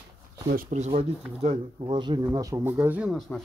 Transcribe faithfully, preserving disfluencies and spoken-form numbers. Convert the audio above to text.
Значит, производитель в дань уважения нашего магазина, значит,